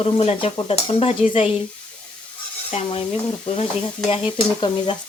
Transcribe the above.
मुलांच्या पोटात पण भाजी जाईल, त्यामुळे मी भरपूर भाजी घातली आहे. तुम्ही कमी जास्त.